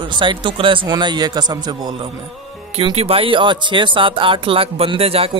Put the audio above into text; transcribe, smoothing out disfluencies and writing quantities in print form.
Site तो crash होना ही है, कसम से बोल रहा हूँ मैं। क्योंकि भाई 6, 7, 8 लाख बंदे जाके।